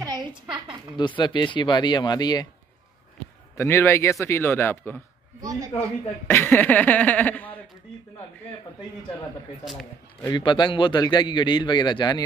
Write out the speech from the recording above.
दूसरा पेज की बारी हमारी है। तनवीर भाई कैसा फील हो रहा है आपको? तो अभी तक हमारे गुड्डी इतना हल्का है, पता ही नहीं चल रहा था पेचा लगा। अभी पतंग बहुत हल्का की गडील वगैरह जा नहीं।